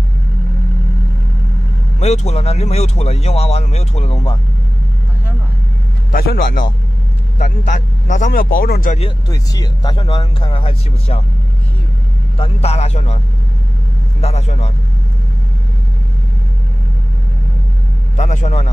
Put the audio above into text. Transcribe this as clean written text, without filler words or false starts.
没有土了，那你没有土了，已经挖完了，没有土了怎么办？打旋转。打旋转呢？那咱们要保证这里对齐，打旋转看看还齐不齐啊？齐。但你打打旋转，你打打旋转，打打旋转呢？